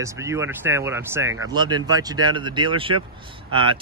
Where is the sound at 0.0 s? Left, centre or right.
Centre.